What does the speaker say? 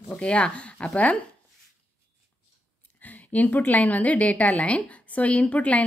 ஓகேயா? அப்போ input line வந்து data line. So input line.